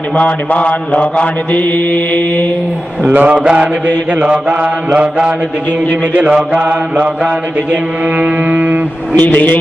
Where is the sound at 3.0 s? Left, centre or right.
Right.